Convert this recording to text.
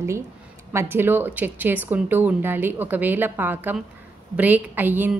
మధ్యలో చెక్ చేసుకుంటూ ఉండాలి. ఒకవేళ పాకం బ్రేక్ అయ్యింది.